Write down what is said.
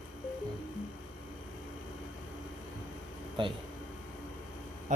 Tay.